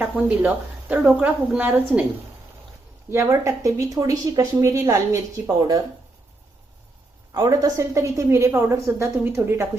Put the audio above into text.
टाकून दिलं तर ढोकळा फुगणारच नाही. यावर टाकते मी थोडीशी कश्मीरी लाल मिरची पावडर. आवडत असेल तर इथे मिरे पावडरसुद्धा तुम्ही थोडी टाकू.